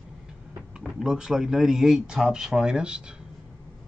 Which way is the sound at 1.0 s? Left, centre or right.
Centre.